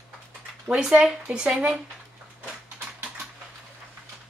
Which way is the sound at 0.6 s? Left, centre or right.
Centre.